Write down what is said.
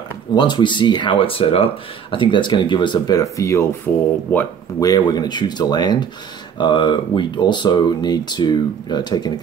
Once we see how it's set up, I think that's going to give us a better feel for where we're going to choose to land. We also need to take into